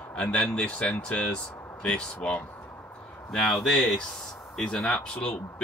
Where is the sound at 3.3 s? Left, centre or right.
Centre.